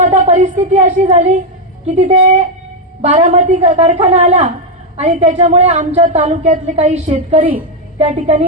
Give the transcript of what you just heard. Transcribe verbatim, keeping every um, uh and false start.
आता परिस्थिती अशी झाली की तिथे बारामती कारखाना आला आणि त्याच्यामुळे आमच्या तालुक्यातले काही शेतकरी त्या ठिकाणी.